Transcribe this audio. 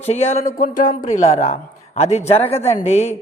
చేయాలనుకుంటాం ప్రియులారా, అది జరగదండి.